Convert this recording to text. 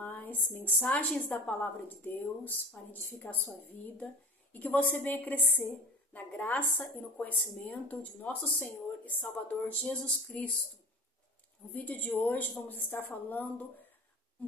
Mais mensagens da Palavra de Deus para edificar sua vida e que você venha crescer na graça e no conhecimento de nosso Senhor e Salvador Jesus Cristo. No vídeo de hoje vamos estar falando um